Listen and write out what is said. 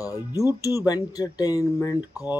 YouTube entertainment.